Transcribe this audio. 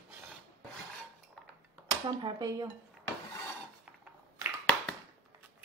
装盘备用。